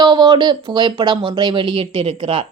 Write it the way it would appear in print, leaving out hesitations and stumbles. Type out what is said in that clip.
புகைப்படம் ஒன்றை வெளியிட்டிருக்கிறார்.